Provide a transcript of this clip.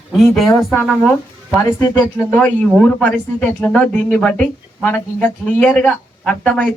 ఈ దేవస్థానము పరిస్థితి ఎట్లుందో, ఈ ఊరు పరిస్థితి ఎట్లుందో దీన్ని బట్టి మనకి ఇంకా క్లియర్ గా అర్థమైతుంది.